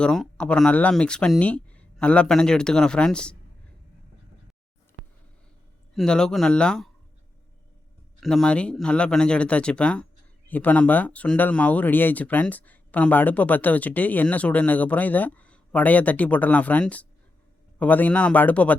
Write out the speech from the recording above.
அப்புறம் நல்லா மிக்ஸ் பண்ணி நல்லா பிணைஞ்சு எடுத்துக்கிறோம் ஃப்ரெண்ட்ஸ். இந்த அளவுக்கு நல்லா இந்த மாதிரி நல்லா பிணைஞ்சு எடுத்தாச்சு. இப்போ நம்ம சுண்டல் மாவு ரெடி ஆயிடுச்சு ஃப்ரெண்ட்ஸ். இப்போ நம்ம அடுப்பை பற்ற வச்சுட்டு எண்ணெய் சூடுனதுக்கப்புறம் இதை வடையை தட்டி போட்டுடலாம் ஃப்ரெண்ட்ஸ். இப்போ பார்த்திங்கன்னா நம்ம அடுப்பை பற்ற